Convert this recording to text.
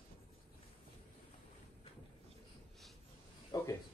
Okay.